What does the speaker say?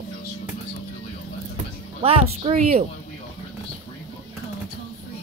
Wow, screw you.